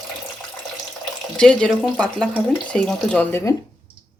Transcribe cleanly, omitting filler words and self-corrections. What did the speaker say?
যে যেরকম পাতলা খাবেন সেই মতো জল দেবেন।